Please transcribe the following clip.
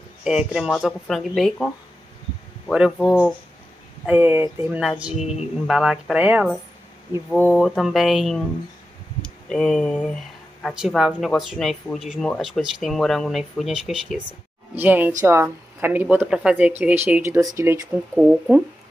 Cremosa com frango e bacon. Agora eu vou terminar de embalar aqui pra ela. E vou também ativar os negócios no iFood, as coisas que tem morango no iFood, antes que eu esqueça. Gente, ó, Camille botou pra fazer aqui o recheio de doce de leite com coco.